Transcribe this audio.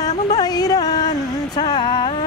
भइरहन्छ।